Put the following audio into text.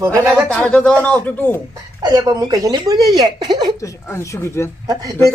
તારે જો જવાનું આવતું તું. અરે પણ હું કશું નહીં બોલી યાર. તો શું કીધું? મેં.